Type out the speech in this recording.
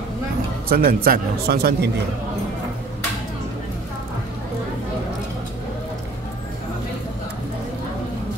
真的很赞哦，酸酸甜甜。